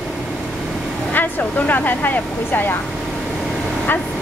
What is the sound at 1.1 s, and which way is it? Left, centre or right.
A woman's voice, left.